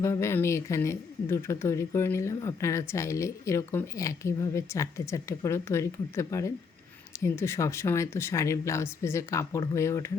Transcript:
এভাবে আমি এখানে দুটো তৈরি করে নিলাম। আপনারা চাইলে এরকম একইভাবে চারটে চারটে করেও তৈরি করতে পারেন, কিন্তু সব সময় তো শাড়ির ব্লাউজ পিসে কাপড় হয়ে ওঠে।